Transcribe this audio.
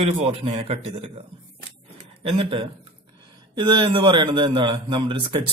ഒരു പോർഷൻ ഇങ്ങനെ കട്ട് ചെയ്തെടുക്കുക. എന്നിട്ട് ഇത് എന്ന് പറയുന്നത് എന്താണ്, നമ്മുടെ ഒരു സ്കെച്ച്.